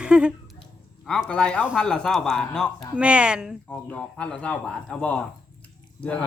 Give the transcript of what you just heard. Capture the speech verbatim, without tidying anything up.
เอากระไรเอาพันละเศร้าบาทเนาะ แม่น ออกดอกพันละเศร้าบาทเอาบ่ เดือนละ